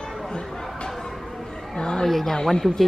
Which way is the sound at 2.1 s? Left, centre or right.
Centre.